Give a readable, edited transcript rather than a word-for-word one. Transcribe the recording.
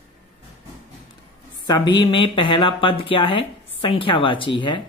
सभी में पहला पद क्या है? संख्यावाची है।